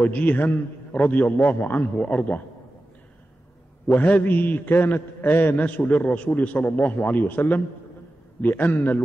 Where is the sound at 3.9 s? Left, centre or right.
Left.